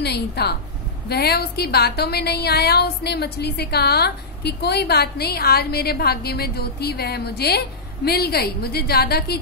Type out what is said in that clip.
नहीं था। वह उसकी बातों में नहीं आया। उसने मछली से कहा कि कोई बात नहीं, आज मेरे भाग्य में जो थी वह मुझे मिल गई, मुझे ज्यादा की।